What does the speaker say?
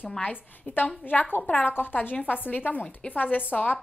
Mais. Então, já comprar ela cortadinha facilita muito. E fazer só a